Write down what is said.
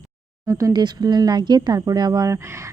নতুন ডিসপ্লে লাগিয়ে তারপরে আবার।